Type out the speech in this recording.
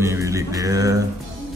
Ni bilik dia.